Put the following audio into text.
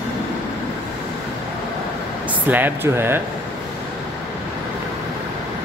Slab जो है।